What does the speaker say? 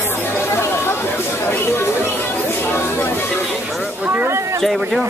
We're doing, Jay, we're doing.